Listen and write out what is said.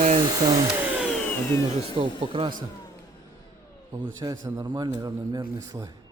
Один уже столб покрасив. Получается нормальный равномерный слой.